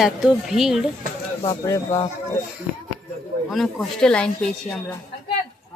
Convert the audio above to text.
এত ভিড়, বাপরে বাপ, অনেক কষ্টে লাইন পেয়েছি আমরা।